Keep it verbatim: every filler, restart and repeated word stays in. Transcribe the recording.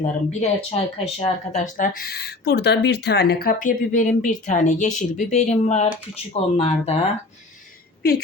Birer çay kaşığı arkadaşlar. Burada bir tane kapya biberim, bir tane yeşil biberim var. Küçük onlarda. Bir